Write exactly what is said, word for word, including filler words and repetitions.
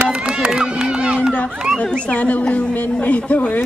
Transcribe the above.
Off the dirty window, let the sun illuminate the world.